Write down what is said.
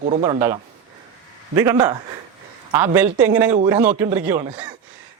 കുറുമ്പനുണ്ടാകാം. ഇത് കണ്ട ആ ബെൽറ്റ് എങ്ങനെയെങ്കിലും ഊരാൻ നോക്കിക്കൊണ്ടിരിക്കുകയാണ്.